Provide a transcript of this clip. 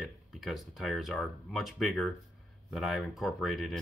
Because the tires are much bigger that I've incorporated.